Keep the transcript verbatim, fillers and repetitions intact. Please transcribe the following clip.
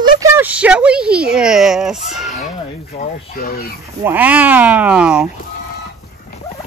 Look how showy he is. Yeah, he's all showy. Wow.